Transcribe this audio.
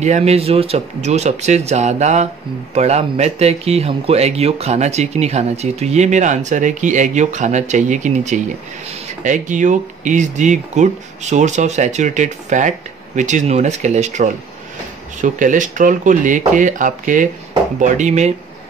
India में जो सबसे ज़्यादा बड़ा मिथ है कि हमको एग योक खाना चाहिए कि नहीं खाना चाहिए, तो ये मेरा आंसर है कि एग योक खाना चाहिए कि नहीं चाहिए। Egg yolk is the good source of saturated fat which is known as cholesterol. So cholesterol को लेके आपके बॉडी में।